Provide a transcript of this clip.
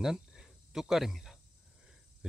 뚜까리입니다.